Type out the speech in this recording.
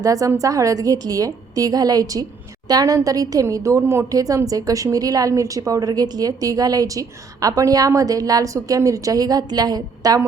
अर्धा चमचा हळद घेतली आहे, ती घालायची. त्यानंतर इथे मी 2 मोठे चमचे कश्मीरी लाल मिरची पावडर घेतली आहे, ती घालायची. आपण यामध्ये लाल सुक्या मिरच्याही घातल्या आहेत, त्यामुळे.